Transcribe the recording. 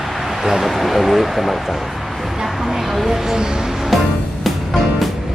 เรามาถึงตรงนี้กำลังสั่ง จับเขาไม่เอาเลือดด้วยนะ